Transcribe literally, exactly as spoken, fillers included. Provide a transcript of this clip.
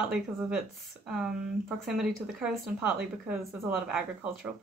Partly because of its um, proximity to the coast and partly because there's a lot of agricultural.